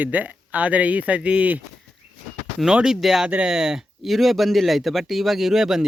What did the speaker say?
ಇದ್ದೆ. ಆದರೆ ಈ ಸತಿ ನೋಡಿದ್ದೆ, ಆದರೆ ಇರುವೆ ಬಂದಿಲ್ಲ ಆಯಿತು. ಬಟ್ ಇವಾಗ ಇರುವೆ ಬಂದಿದೆ.